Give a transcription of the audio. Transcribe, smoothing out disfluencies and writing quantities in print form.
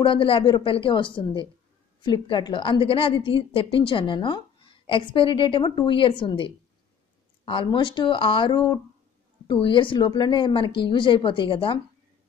350 రూపాయలకే వస్తుంది ఫ్లిప్కార్ట్లో. అందుకనే అది తెప్పించాను నేను. ఎక్స్పైరీ డేట్ ఏమో 2 ఇయర్స్ ఉంది. ఆల్మోస్ట్ 6 2 ఇయర్స్ లోపలనే మనకి యూజ్ అయిపోతాయి కదా.